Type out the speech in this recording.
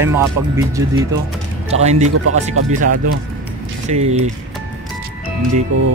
Makapag-video dito. Tsaka hindi ko pa kasi kabisado. Kasi hindi ko